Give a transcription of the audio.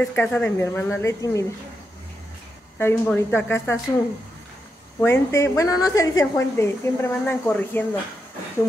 Es casa de mi hermana Leti, miren. Está bien bonito, acá está su fuente. Bueno, no se dice fuente, siempre me andan corrigiendo. Su